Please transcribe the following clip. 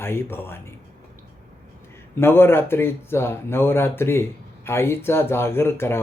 आई भवानी. नवरात्री आईचा जागर.